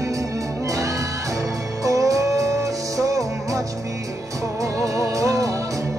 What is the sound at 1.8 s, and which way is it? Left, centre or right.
Music, right.